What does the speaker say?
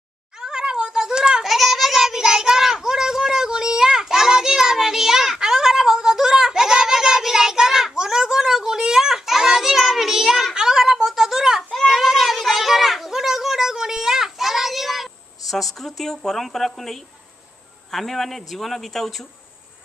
ଆମ ଘର ବହୁତ ଦୂର, ବେଗେ ବେଗେ ବିଦାୟ କର। ଗୁଡୁ ଗୁଡୁ ଗୁଣିଆ, ଚାଲ ଯିବା ଭେଣ୍ଡିଆ। ଆମ ଘର ବହୁତ ଦୂର, ବେଗେ ବେଗେ ବିଦାୟ କର। ଗୁନୁ ଗୁନୁ ଗୁଣିଆ, ଚାଲ ଯିବା ଭେଣ୍ଡିଆ। ଆମ ଘର ବହୁତ ଦୂର, ବେଗେ ବେଗେ ବିଦାୟ କର। ଗୁଡୁ ଗୁଡୁ ଗୁଣିଆ, ଚାଲ ଯିବା। ସଂସ୍କୃତି ଓ ପରମ୍ପରାକୁ ନେଇ ଆମେମାନେ ଜୀବନ ବିତାଉଛୁ।